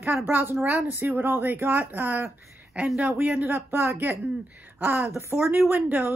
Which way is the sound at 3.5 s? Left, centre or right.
Right.